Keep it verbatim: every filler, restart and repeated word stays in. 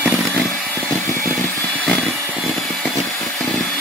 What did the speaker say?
(no speech)